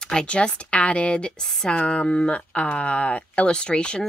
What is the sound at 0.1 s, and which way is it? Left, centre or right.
Speech, centre.